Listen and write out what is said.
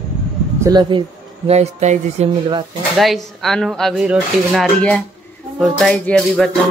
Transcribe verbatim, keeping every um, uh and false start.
चलो फिर गाइस ताई जी से मिलवाते हैं। गाइस अनु अभी रोटी बना रही है और ताई जी अभी बर्तन।